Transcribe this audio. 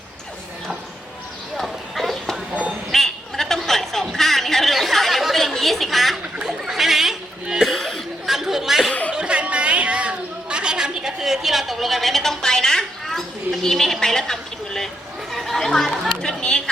แม่มันก็ต้องต่อยสองข้างนี่คะลงขาเดียวมันก็อย่างนี้สิคะ ใช่ไหม ทำถูกไหมดูทันไหมถ้าใครทำผิดก็คือที่เราตกลงกันไว้ไม่ต้องไปนะ เมื่อกี้ไม่ให้ไปแล้วทำผิดหมดเลย ชุดนี้ค่ะ